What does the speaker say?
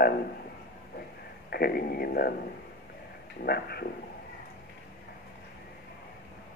Keinginan nafsu.